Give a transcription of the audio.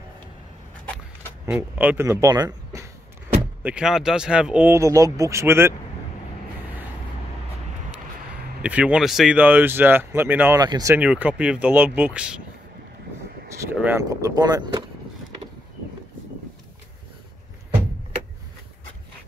We'll open the bonnet. The car does have all the logbooks with it. If you want to see those, let me know and I can send you a copy of the logbooks. Just go around, pop the bonnet.